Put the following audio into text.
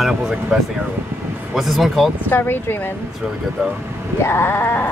Pineapple's like the best thing ever. What's this one called? Strawberry Dreamin'. It's really good though. Yeah.